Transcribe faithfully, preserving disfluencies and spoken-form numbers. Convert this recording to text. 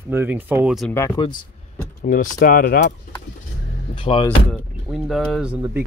moving forwards and backwards. I'm gonna start it up and close the windows and the big